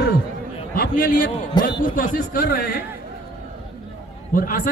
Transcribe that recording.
अपने लिए भरपूर कोशिश कर रहे हैं और आशा।